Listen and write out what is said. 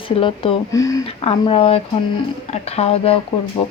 তো আমরাও এখন খাওয়া দাওয়া করব।